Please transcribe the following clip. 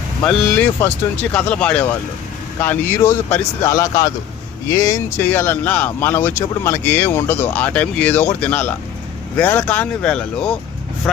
మళ్ళీ ఫస్ట్ నుంచి కథలు పాడేవాళ్ళు. కానీ ఈరోజు పరిస్థితి అలా కాదు. ఏం చేయాలన్నా మనం వచ్చేప్పుడు మనకి ఏం ఉండదు. ఆ టైంకి ఏదో ఒకటి తినాలా. వేళ కాని వేళలో.